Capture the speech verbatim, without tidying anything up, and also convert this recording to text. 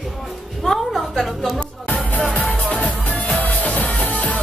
Mä oon unohtanut ton.